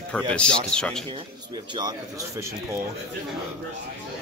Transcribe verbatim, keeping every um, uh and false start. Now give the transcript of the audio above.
Purpose construction. Here. So we have Jock with his fishing pole. Uh,